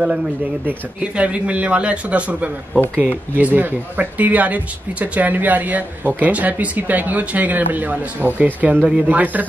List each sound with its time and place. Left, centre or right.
0.7 s speech: centre
2.8 s speech: centre
3.3 s speech: right